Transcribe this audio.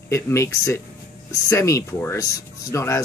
It makes it semi-porous. It's not as